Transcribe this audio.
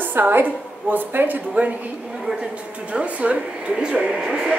Side was painted when he immigrated to Jerusalem, to Israel in Jerusalem.